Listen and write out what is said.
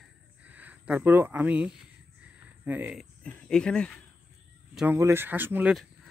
তারপরেও আমি এইখানে জঙ্গলে শ্বাসমূলের।